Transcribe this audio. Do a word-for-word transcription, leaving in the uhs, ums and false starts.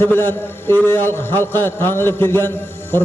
Bilan el xalqqa tanilib kelgan.